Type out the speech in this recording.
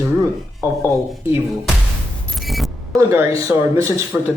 The root of all evil. Hello guys, so our message for today.